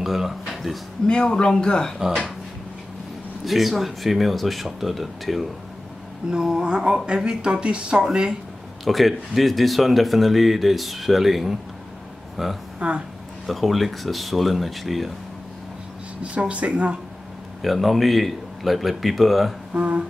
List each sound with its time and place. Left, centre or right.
0.0 s speech: centre
0.5 s a sound: centre
1.0 s speech: centre
3.4 s speech: centre
6.3 s speech: centre
8.8 s speech: centre
12.7 s speech: right
13.5 s speech: centre
16.2 s speech: right
17.6 s speech: centre
19.7 s speech: right